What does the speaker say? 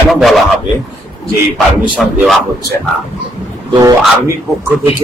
বলা হবে যে পারমিশন দেওয়া হচ্ছে না? তো আর্মির পক্ষ থেকে।